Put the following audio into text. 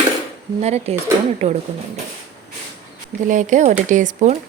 1.5 teaspoon ഇട്ട് കൊടുക്കുന്നുണ്ട്. ഇതിലേക്ക് 1 ടീസ്പൂൺ